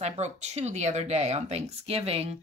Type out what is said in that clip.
I broke two the other day on Thanksgiving.